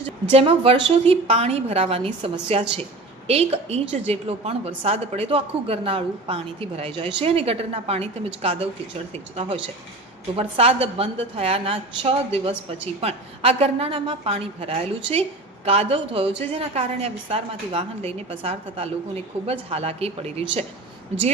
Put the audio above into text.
જેમાં વર્ષોથી પાણી ભરાવાની સમસ્યા છે. 1 ઇંચ જેટલો પણ વરસાદ પડે તો આખું ગરનાળું પાણીથી ભરાઈ જાય છે અને ગટરના પાણી તેમજ કાદવ કીચડ થઈ જતા હોય છે. તો વરસાદ બંધ થયાના 6 દિવસ પછી પણ આ ગરનાળામાં પાણી ભરાયેલું છે, કાદવ થયો છે, જેના કારણે આ વિસ્તારમાંથી વાહન લઈને પસાર થતા લોકોને ખૂબ જ હાલાકી પડી રહી છે. જે